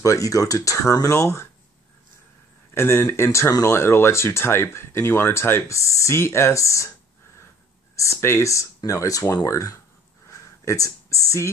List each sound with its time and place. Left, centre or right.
0.0 s speech: left
2.7 s speech: left
7.9 s speech: left
10.2 s a sound: left